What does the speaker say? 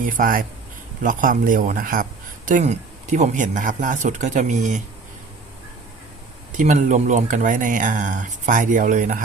ไฟล์ ล็อกความเร็วนะครับ ซึ่งที่ผมเห็นนะครับ ล่าสุดก็จะมี ที่มันรวมๆกันไว้ในไฟล์เดียวเลยนะครับ